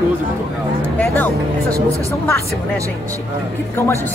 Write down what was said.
De tocar. É, não, essas músicas são o máximo, né, gente? Que como a gente